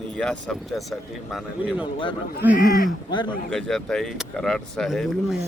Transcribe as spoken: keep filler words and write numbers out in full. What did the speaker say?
या सप्त्यासाठी माननीय मुख्यमंत्री पंकजाताई कराड साहेब.